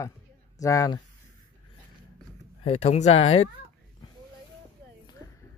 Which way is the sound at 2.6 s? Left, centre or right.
Left.